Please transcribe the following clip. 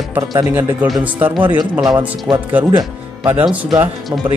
Pertandingan The Golden Star Warrior melawan skuad Garuda, padahal sudah memberikan